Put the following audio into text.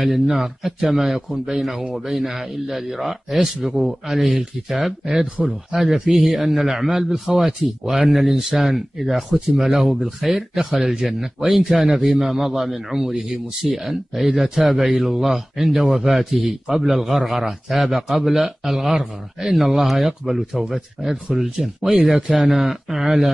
النار حتى ما يكون بينه وبينها إلا ذراع، فيسبق عليه الكتاب فيدخله. هذا فيه أن الأعمال بالخواتيم، وأن الإنسان إذا ختم له بالخير دخل الجنة، وإن كان فيما مضى من عمره مسيئا فإذا تاب إلى الله عند وفاته قبل الغرغرة، تاب قبل الغرغرة، فإن الله يقبل توبته ويدخل الجنة. وإذا كان على